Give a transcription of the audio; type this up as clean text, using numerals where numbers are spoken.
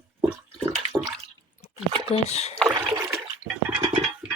Тут теж.